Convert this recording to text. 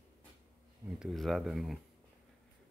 Muito usada no.